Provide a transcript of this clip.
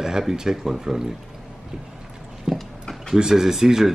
Happy to take one from you. Blue says, is Caesar